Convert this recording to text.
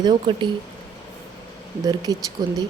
ఏదో ఒకటి దొరికించుకుంది.